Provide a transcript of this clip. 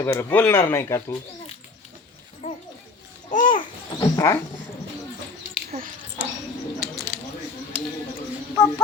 बरं, बोलणार नाही का तू? हा.